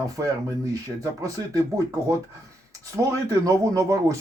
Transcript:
Ферми нищать, запросити будь-кого, створити нову Новоросію.